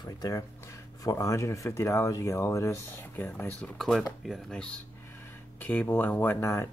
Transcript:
Right there. For $150, you get all of this. You get a nice little clip. You got a nice cable and whatnot.